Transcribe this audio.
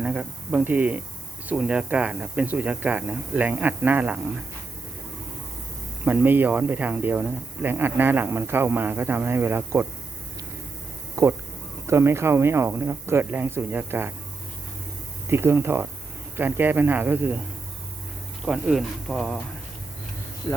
นะครับ บางทีสูญญากาศนะเป็นสูญญากาศนะแรงอัดหน้าหลัง มันไม่ย้อนไปทางเดียวนะครับ แรงอัดหน้าหลังมันเข้ามาก็ทำให้เวลากด ก็ไม่เข้าไม่ออกนะครับ เกิดแรงสูญญากาศ ที่เครื่องถอด การแก้ปัญหาก็คือ ก่อนอื่นพอ